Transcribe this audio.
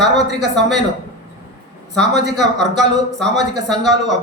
సార్వత్రిక సమ్మెను సామాజిక వర్గాలు, సామాజిక సంఘాలు.